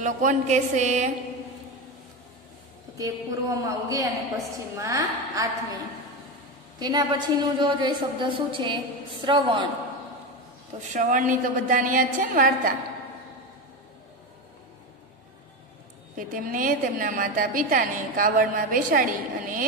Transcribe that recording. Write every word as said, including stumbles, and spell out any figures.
કોણ કહેશે? કે પૂર્વમાં ઉગે અને પશ્ચિમમાં આથમે. તેના પછીનું જો જોઈએ શબ્દ શું છે? શ્રવણ. તો શ્રવણની તો બધાને યાદ છે ને વાર્તા, કે તેમને તેમના માતા પિતાને કાવડમાં બેસાડી અને